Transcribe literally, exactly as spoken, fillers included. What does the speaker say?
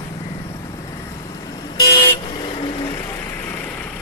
(no speech)